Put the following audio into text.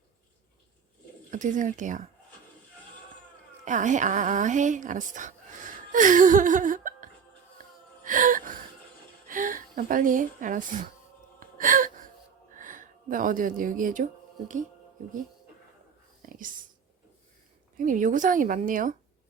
어떻게 생각해요? 아, 해, 아, 해? 알았어. 아, 빨리 해. 알았어. 나 어디, 여기 해줘? 여기? 여기? 알겠어. 형님, 요구사항이 많네요.